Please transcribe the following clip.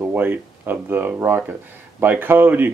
weight of the rocket. By code, you